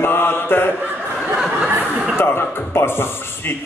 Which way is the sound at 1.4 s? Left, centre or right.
Centre.